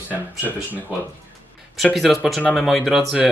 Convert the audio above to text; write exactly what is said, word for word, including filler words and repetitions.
Ten przepyszny chłodnik. Przepis rozpoczynamy, moi drodzy,